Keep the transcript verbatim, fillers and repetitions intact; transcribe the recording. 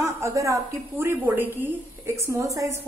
अगर आपकी पूरी बॉडी की एक स्मॉल साइज।